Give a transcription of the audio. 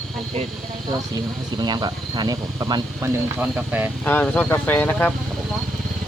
โอเคเพื่อสีให้สีมันงามกับทานนี้ผมประมาณ1ช้อนกาแฟ ช้อนกาแฟนะครับ ครับผม